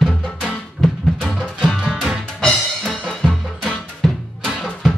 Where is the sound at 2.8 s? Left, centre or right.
Centre.